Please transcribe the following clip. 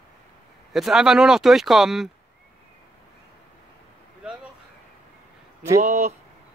Jetzt einfach nur noch durchkommen. Wie lange noch? Noch.